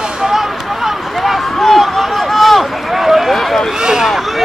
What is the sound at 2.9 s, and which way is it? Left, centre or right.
Run, centre.